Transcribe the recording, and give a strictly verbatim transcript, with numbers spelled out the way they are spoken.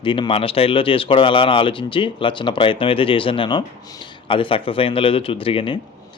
దీన్ని మన స్టైల్లో చేసుకోవడం ఎలా అని ఆలోచించి ఇలా చిన్న ప్రయత్నం అయితే చేశాను నేను. అది సక్సెస్ అయిందో లేదో చూద్దరు కానీ.